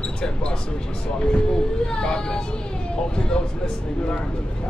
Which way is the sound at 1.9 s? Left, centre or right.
Left.